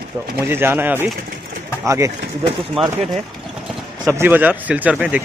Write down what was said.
तो मुझे जाना है अभी आगे। इधर कुछ मार्केट है, सब्जी बाजार सिलचर में। देखिए।